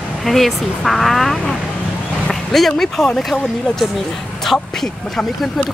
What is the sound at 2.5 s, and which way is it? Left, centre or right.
Speech, centre.